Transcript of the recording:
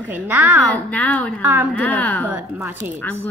Okay, now I'm going to put my cheese.